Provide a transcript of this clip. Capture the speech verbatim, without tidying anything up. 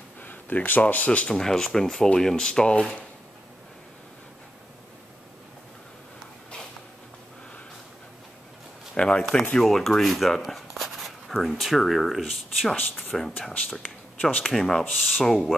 The exhaust system has been fully installed. And I think you'll agree that her interior is just fantastic. Just came out so well.